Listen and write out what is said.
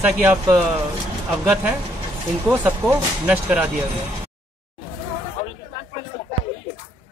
जैसा कि आप अवगत हैं, इनको सबको नष्ट करा दिया गया।